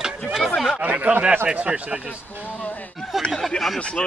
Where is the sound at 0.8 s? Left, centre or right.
Right.